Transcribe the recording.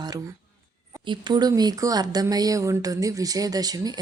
ఇప్పుడు మీకు అర్థమయ్యే ఉంటుంది విజయదశమి.